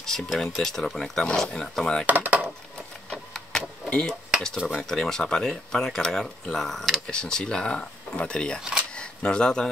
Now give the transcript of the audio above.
Simplemente esto lo conectamos en la toma de aquí y esto lo conectaríamos a la pared para cargar lo que es en sí la batería. Nos da también.